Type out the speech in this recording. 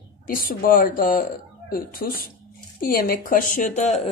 Bir su bardağı tuz, bir yemek kaşığı da